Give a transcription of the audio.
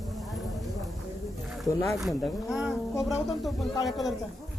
तो नाग म्हणता का? हा, कोबरा होता ना तो पण काळ्या कलरचा.